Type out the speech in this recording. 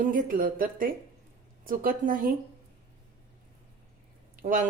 घेतलं तर ते चुकत नाही. वांग.